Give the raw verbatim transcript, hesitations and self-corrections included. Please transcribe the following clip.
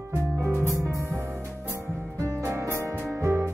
(no speech)